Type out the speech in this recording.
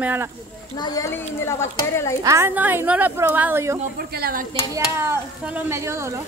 Me da la... Nayeli ni la bacteria la hizo. Ah, no, y no lo he probado yo. No, porque la bacteria solo me dio dolor.